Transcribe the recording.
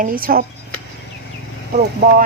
อันนี้ชอบ ปลูกบอน